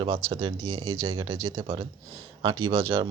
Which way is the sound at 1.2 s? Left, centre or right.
Centre.